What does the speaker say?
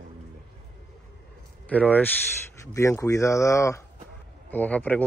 Pero es bien cuidada. Vamos a preguntar.